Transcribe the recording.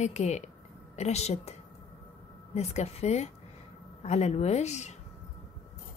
هيك رشة نسكافيه على الوجه.